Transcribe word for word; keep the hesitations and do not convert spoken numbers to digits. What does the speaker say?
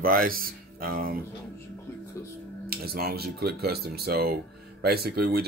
Device, um, As long as you click custom. As long as you click custom. So basically we